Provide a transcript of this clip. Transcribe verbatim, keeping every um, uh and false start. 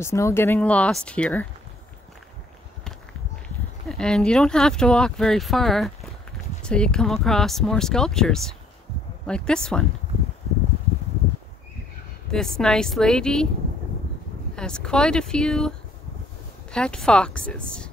There's no getting lost here. And you don't have to walk very far till you come across more sculptures, like this one. This nice lady has quite a few pet foxes.